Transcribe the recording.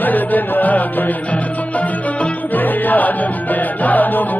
مردن ئەبینم. گریانم دێلانم.